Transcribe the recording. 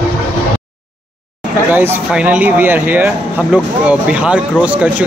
Guys finally we are here. हम लोग Bihar cross कर चुके।